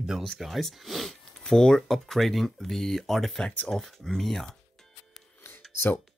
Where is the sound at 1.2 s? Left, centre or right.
Centre.